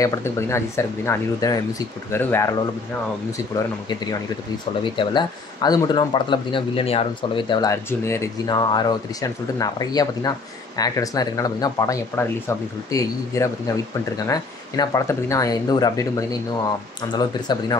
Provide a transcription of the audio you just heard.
படத்துக்கு பார்த்தீங்கன்னா அஜித் சார் பார்த்தீங்கன்னா அனிருத் தான் மியூசிக் போட்டிருக்காரு. வேறு லெவலில் பார்த்தீங்கன்னா மியூசிக் போடுவார், நமக்கே தெரியும். அனிருத்தை பற்றி சொல்லவே தேவையில்ல. அது மட்டும் இல்லாமல் படத்தில் பார்த்தீங்கன்னா வில்லன் யாருன்னு சொல்லவே தேவையில்ல. அர்ஜுன், ரெஜினா, ஆரோ, த்ரிஷான்னு சொல்லிட்டு நிறைய பார்த்தீங்கன்னா ஆக்டர்ஸ்லாம் இருக்கனால பார்த்தீங்கன்னா படம் எப்படா ரிலீஸ் அப்படின்னு சொல்லிட்டு ஈகராக பார்த்தீங்கன்னா வெயிட் பண்ணிருக்காங்க. ஏன்னா படத்தை பார்த்தீங்கன்னா எந்த ஒரு அப்டேட்டும் பார்த்தீங்கன்னா இன்னும் அந்தளவு பெருசாக பார்த்தீங்கன்னா.